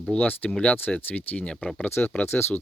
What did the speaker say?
Була стимуляція цвітіння, процесу.